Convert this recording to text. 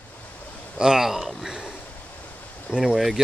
Anyway,